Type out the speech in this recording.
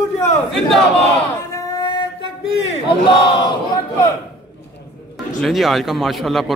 जिंदाबाद। ले जी आज का माशाल्लाह।